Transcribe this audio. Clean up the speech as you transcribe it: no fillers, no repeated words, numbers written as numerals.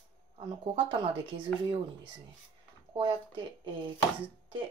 小刀で削るようにですね、こうやって、削って。